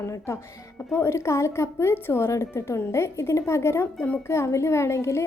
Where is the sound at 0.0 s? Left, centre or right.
Left.